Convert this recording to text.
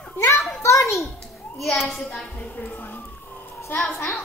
Not funny. Yes, it's actually pretty funny. Silas, I don't.